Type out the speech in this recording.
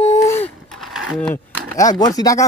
ए गोरसी डाका।